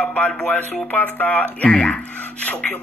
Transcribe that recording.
Bad boy superstar. Yeah, yeah. Suck your.